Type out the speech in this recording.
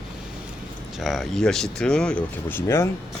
자, 2열 시트 이렇게 보시면.